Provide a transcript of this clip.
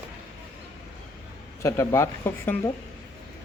চারটা বাট খুব সুন্দর।